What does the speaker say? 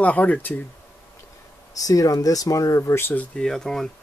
A lot harder to see it on this monitor versus the other one.